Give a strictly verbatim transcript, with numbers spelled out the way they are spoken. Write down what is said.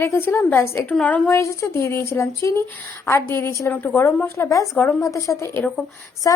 রেখেছিলাম, ব্যাস একটু নরম হয়ে এসেছে, দিয়ে দিয়েছিলাম চিনি আর দিয়ে দিয়েছিলাম একটু গরম মশলা। ব্যাস গরম ভাতের সাথে এরকম।